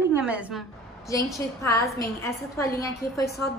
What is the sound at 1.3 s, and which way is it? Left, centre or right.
A woman's voice, centre.